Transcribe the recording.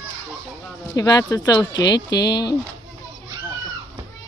Chị ba tự做决定。